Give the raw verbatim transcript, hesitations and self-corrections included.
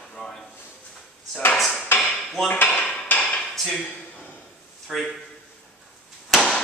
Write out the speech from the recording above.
Right. So it's one, two, three.